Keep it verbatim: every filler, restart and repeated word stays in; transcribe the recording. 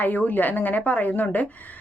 ഇല്ല എന്നിങ്ങനെ പറയുന്നുണ്ട്.